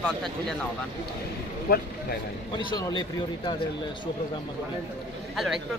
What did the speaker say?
Volta a Giulianova. Quali sono le priorità del suo programma politico? Allora, il